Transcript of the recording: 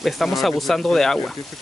Estamos abusando de agua.